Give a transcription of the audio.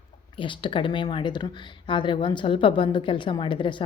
ಎಷ್ಟು ಕಡಿಮೆ ಮಾಡಿದ್ರು, ಆದರೆ ಒಂದು ಸ್ವಲ್ಪ ಬಂದು ಕೆಲಸ ಮಾಡಿದರೆ.